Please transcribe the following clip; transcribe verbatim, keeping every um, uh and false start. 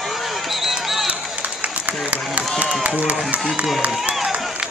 Carried by number sixty-four from Fuquay.